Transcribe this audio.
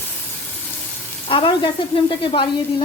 আবারও গ্যাসের ফ্লেমটাকে বাড়িয়ে দিলাম।